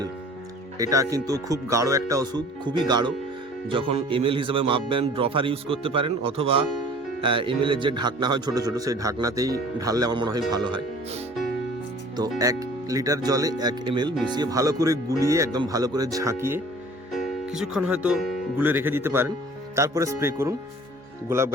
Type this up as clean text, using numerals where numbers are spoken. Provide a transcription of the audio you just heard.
এটা কিন্তু খুব গাঢ় একটা ওষুধ, খুবই গাঢ়। যখন ml হিসাবে মাপবেন, ড্রপার ইউজ করতে পারেন, অথবা ml এর যে ঢাকনা হয় ছোটো ছোটো, সেই ঢাকনাতেই ঢাললে আমার মনে হয় ভালো হয়। তো 1 লিটার জলে 1 ml মিশিয়ে ভালো করে গুলিয়ে, একদম ভালো করে ঝাঁকিয়ে কিছুক্ষণ হয়তো গুলে রেখে দিতে পারেন, তারপরে স্প্রে করুন গোলাপ।